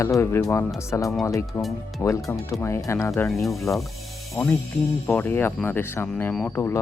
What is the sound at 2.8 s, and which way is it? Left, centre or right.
Speech, centre.